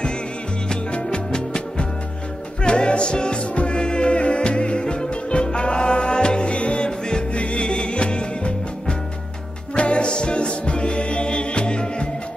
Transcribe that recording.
Precious wing, I envy thee. Precious wing.